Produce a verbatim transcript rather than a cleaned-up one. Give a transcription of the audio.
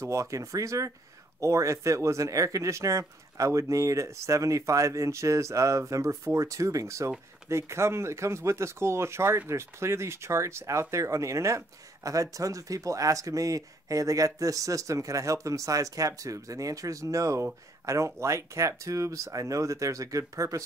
A walk-in freezer, or if it was an air conditioner, I would need seventy-five inches of number four tubing. So they come, it comes with this cool little chart. There's plenty of these charts out there on the internet. I've had tons of people asking me, hey, they got this system, can I help them size cap tubes? And the answer is no. I don't like cap tubes. I know that there's a good purpose.